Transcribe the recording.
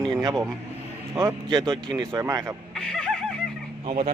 นินครับผม โอ้เจอตัวจริงนี่สวยมากครับ เอาบ่ทัน